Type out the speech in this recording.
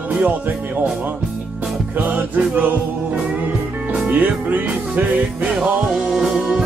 You all take me home, huh? A country road, yeah, please take me home.